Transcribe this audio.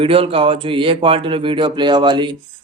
వీడియోలు కావచ్చు, ఏ క్వాలిటీలో వీడియో ప్లే అవ్వాలి.